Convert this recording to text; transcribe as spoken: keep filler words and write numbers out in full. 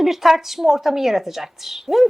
Bir tartışma ortamı yaratacaktır.